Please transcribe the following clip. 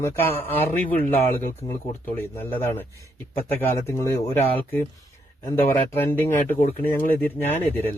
നിങ്ങൾക്ക് അറിവുള്ള ആളുകൾക്ക് നിങ്ങൾ കൊടുത്തോളി, നല്ലതാണ്. ഇപ്പത്തെ കാലത്ത് നിങ്ങൾ ഒരാൾക്ക് എന്താ പറയാ ട്രെൻഡിങ് ആയിട്ട് കൊടുക്കണേ ഞാനെതിരല്ല.